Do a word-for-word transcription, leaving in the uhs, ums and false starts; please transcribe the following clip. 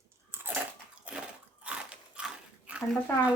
പണ്ടത്തെ.